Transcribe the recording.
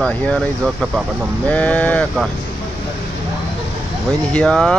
Tah hian Aizawl club ah kan awm mek a, vawiin hian.